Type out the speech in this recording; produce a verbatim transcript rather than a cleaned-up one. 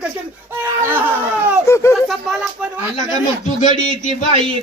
कशी तसं मला पण वाटलं आला का मग तू गडी ती बाई.